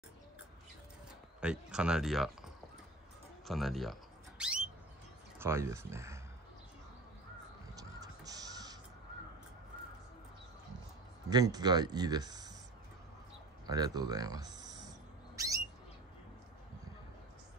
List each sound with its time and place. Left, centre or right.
1.4 s speech: centre
4.4 s a sound: centre
5.4 s speech: centre
7.7 s crow: centre
11.2 s speech: centre
13.7 s a sound: centre